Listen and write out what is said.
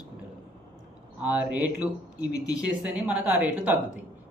ఆ రేట్లు ఇవి తీసేస్తేనే మనకు ఆ రేట్లు తగ్గుతాయి.